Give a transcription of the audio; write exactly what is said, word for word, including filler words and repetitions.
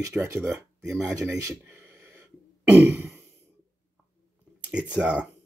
Stretch of the, the imagination. It's uh.